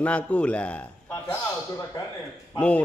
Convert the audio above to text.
Aku lah. Padahal juragane.